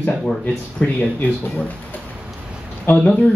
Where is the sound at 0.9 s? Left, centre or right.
Left.